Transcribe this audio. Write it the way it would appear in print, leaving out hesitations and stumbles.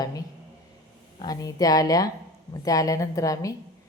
आम्ही आणि त्या आल्या. मग त्या आल्यानंतर आम्ही.